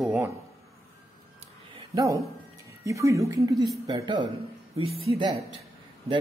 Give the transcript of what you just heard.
On. Now, if we look into this pattern, we see that